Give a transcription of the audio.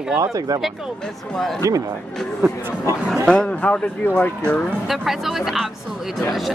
Well, I'll take that one. Pickle this one. Give me that. And how did you like your? The pretzel was absolutely delicious.